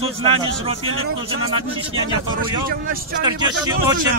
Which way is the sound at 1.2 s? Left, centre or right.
Centre.